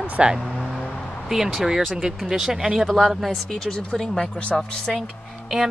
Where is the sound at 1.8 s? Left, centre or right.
Centre.